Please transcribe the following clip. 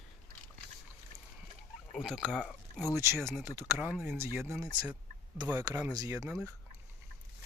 Отака величезний тут екран, він з'єднаний. Це два екрани з'єднаних.